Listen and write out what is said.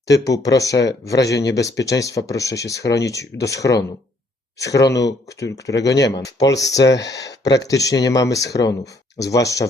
Typu proszę, w razie niebezpieczeństwa proszę się schronić do schronu. Schronu, którego nie ma. W Polsce praktycznie nie mamy schronów, zwłaszcza.